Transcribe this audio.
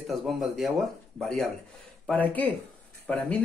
Estas bombas de agua variable. ¿Para qué? Para